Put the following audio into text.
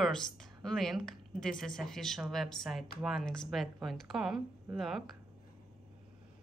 First link, this is official website 1xbet.com. Look.